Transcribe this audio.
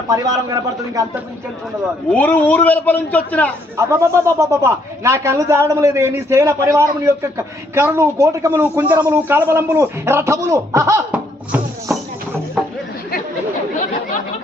పరివారం కనపడుతుంది, ఇంకా అంతకు మించి ఎంత ఉండదు అది. ఊరు ఊరు వెలుపల నుంచి వచ్చిన. అబ్బబ్బబ్బబ్బబ్బబ్బా, నా కళ్ళు జారడం లేదు. నీ సేన పరివారముని యొక్క కరులు, కోటకములు, కుంజరములు, కాలబలంబులు, రథములు. ఆహా!